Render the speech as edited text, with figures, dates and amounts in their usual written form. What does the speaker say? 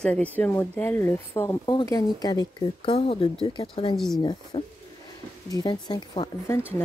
Vous avez ce modèle, forme organique avec corde, 2,99, du 25 x 29.